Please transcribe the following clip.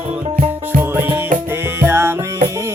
সইতে আমি।